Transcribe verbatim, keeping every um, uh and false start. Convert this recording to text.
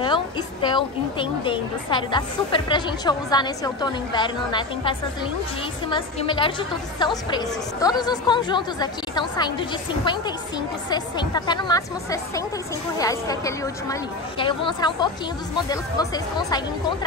Não estão entendendo, sério, dá super pra gente ousar nesse outono e inverno, né? Tem peças lindíssimas e o melhor de tudo são os preços. Todos os conjuntos aqui estão saindo de cinquenta e cinco, sessenta, até no máximo sessenta e cinco reais, que é aquele último ali. E aí eu vou mostrar um pouquinho dos modelos que vocês conseguem encontrar.